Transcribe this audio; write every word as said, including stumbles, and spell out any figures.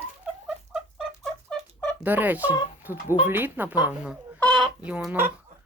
До речі, тут був лід, напевно, і воно.